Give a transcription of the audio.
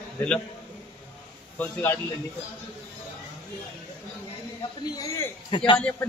ले लो, कौन सी गाड़ी लेनी है? अपनी है ये वाली अपनी।